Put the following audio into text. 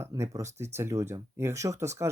Не проститься людям. І якщо хто скаже,